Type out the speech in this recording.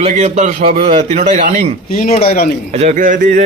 এগুলো কি আপনার সব তিনোটাই রানিং? তিনোটাই রানিং। আচ্ছা, এই যে।